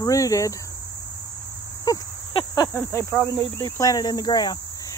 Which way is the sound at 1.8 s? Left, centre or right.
Centre.